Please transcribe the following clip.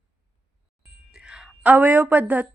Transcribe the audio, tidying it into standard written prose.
अवयव पद्धत.